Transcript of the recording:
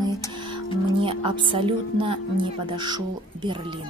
Мне абсолютно не подошел Берлин.